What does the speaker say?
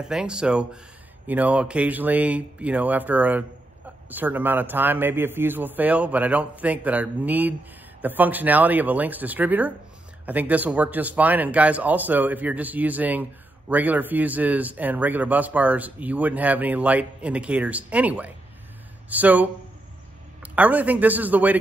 Thing. So, you know, occasionally, you know, after a certain amount of time, maybe a fuse will fail, but I don't think that I need the functionality of a Lynx distributor. I think this will work just fine. And guys, also, if you're just using regular fuses and regular bus bars, you wouldn't have any light indicators anyway. So I really think this is the way to